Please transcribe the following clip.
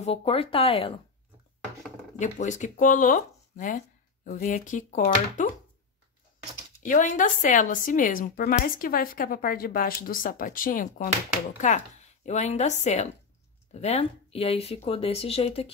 Vou cortar ela. Depois que colou, né? Eu venho aqui, corto. E eu ainda selo assim mesmo. Por mais que vai ficar pra parte de baixo do sapatinho, quando colocar, eu ainda selo, tá vendo? E aí, ficou desse jeito aqui.